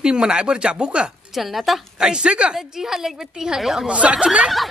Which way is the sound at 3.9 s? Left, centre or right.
Right.